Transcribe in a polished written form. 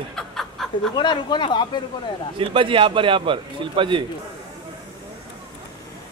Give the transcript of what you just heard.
रुको ना, रुको ना, वहाँ पे रुको ना यार। शिल्पा जी यहाँ पर, यहाँ पर शिल्पा जी।